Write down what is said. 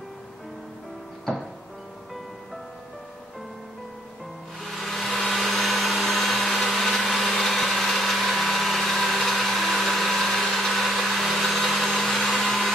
(no speech)